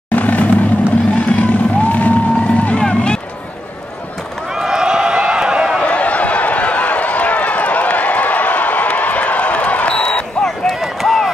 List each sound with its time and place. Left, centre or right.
0.1 s vehicle: left
1.1 s music: left
2.8 s run: centre
4.5 s a sound: centre
5.8 s run: left
10.7 s a sound: centre